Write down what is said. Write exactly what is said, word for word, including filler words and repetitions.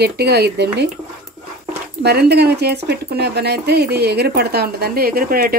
గట్టిగా అయిద్దండి. మరింత కనుక చేసి పెట్టుకునే పని అయితే ఇది ఎగిరి పడుతూ ఉంటుందండి. ఎగిరి పడేటప్పుడు.